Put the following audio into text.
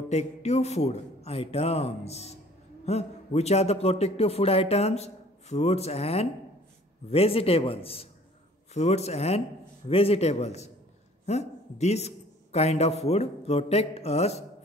Protective food items. Which are the protective food items? Fruits and vegetables. Fruits and vegetables. This kind of food protect us.